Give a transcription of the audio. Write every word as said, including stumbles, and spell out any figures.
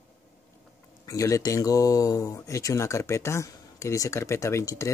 Yo le tengo hecho una carpeta que dice carpeta veintitrés.